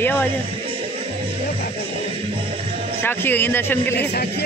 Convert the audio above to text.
साक्षी गई दर्शन के लिए।